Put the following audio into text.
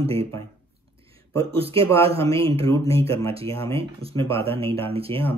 दे पाएँ। पर उसके बाद हमें इंट्रूड नहीं करना चाहिए, हमें उसमें बाधा नहीं डालनी चाहिए। हम।